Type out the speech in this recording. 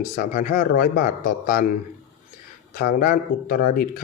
13,500 บาทต่อตัน ทางด้านอุตรดิตถ์